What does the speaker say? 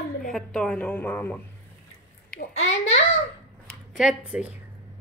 حطوا أنا وماما. وأنا تأتي.